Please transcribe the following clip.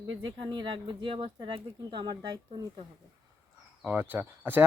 যেখানেই রাখবে, যে অবস্থায় রাখবে, কিন্তু আমার দায়িত্ব নিতে হবে। ও আচ্ছা আচ্ছা।